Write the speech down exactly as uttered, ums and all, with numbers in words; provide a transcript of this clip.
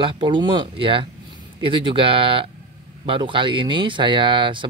Volume ya. Itu juga baru kali ini saya.